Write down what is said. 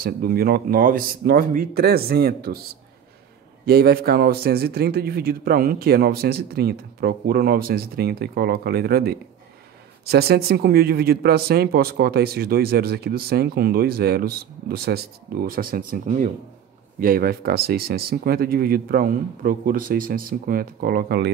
Do 9.300. E aí vai ficar 930 dividido para 1, que é 930. Procura o 930 e coloca a letra D. 65 mil dividido para 100, posso cortar esses dois zeros aqui do 100 com dois zeros do 65 mil. E aí vai ficar 650 dividido para 1, procura 650, coloca a letra.